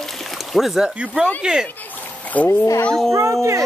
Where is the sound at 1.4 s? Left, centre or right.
Centre.